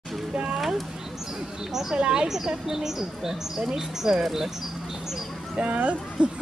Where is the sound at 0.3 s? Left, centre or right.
Right.